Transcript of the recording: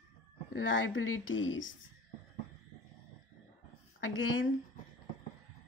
Liabilities. Again.